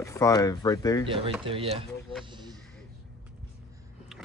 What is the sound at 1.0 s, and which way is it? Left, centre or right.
Speech, centre.